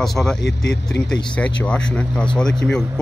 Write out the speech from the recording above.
As rodas ET37, eu acho, né? Aquelas rodas que, meu,